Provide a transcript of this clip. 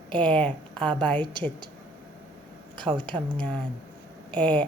Er arbeitet เขาทำงาน Er.